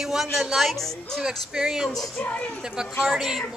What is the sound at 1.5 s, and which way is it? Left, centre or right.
Speech, centre.